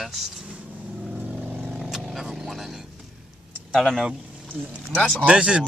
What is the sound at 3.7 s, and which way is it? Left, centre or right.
Speech, centre.